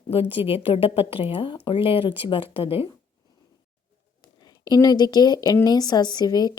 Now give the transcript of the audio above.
ಗೊಜ್ಜಿಗೆ ದೊಡ್ಡಪತ್ರೆಯ ಒಳ್ಳೆಯ ರುಚಿ ಬರ್ತದೆ. ಇನ್ನು ಇದಕ್ಕೆ ಎಣ್ಣೆ, ಸಾಸಿವೆ.